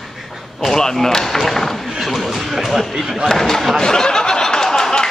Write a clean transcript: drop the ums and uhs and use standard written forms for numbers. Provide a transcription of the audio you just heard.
好烂啊！什么东西？